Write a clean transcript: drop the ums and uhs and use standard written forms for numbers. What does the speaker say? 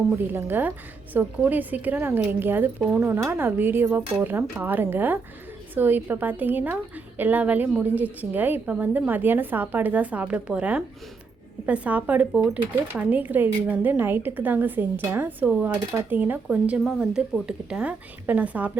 முடியலங்க. ஸோ கூடிய சீக்கிரம் நாங்கள் எங்கேயாவது போகணுன்னா நான் வீடியோவாக போடுறேன், பாருங்கள். ஸோ இப்போ பார்த்தீங்கன்னா எல்லா வேலையும் முடிஞ்சிச்சுங்க. இப்போ வந்து மதியானம் சாப்பாடு தான் சாப்பிட போகிறேன். இப்போ சாப்பாடு போட்டுட்டு பன்னீர் கிரேவி வந்து நைட்டுக்கு தாங்க செஞ்சேன். ஸோ அது பார்த்தீங்கன்னா கொஞ்சமாக வந்து போட்டுக்கிட்டேன். இப்போ நான் சாப்பிட.